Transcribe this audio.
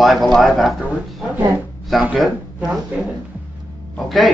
LiveAlive afterwards. Okay. Sound good? Sounds good. Okay,